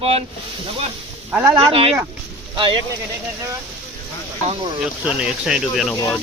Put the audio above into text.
161 રૂપિયાનો ભાવ.